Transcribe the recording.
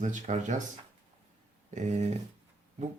Çıkaracağız. Bu